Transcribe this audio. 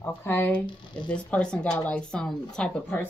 Okay? If this person got like some type of person.